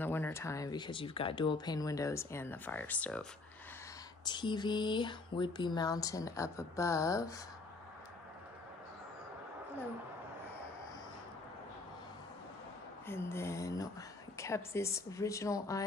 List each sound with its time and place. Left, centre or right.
0.0 s speech: centre
13.0 s speech: centre